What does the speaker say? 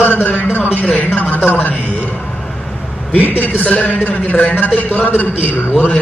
அருந்த வேண்டும் அப்படிங்கிற எண்ணம் வந்த உடனேயே வீட்டிற்கு செல்ல வேண்டும் என்கின்ற எண்ணத்தை துறந்து விட்டீர்கள். ஒரு